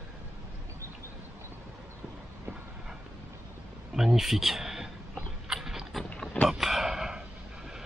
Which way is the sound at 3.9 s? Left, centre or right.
Centre.